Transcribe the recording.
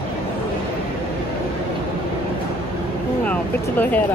No, put your little head